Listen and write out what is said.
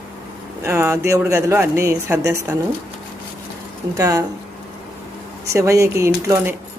దేవుడి గదిలో అన్నీ సర్దేస్తాను. ఇంకా శివయ్యకి ఇంట్లోనే.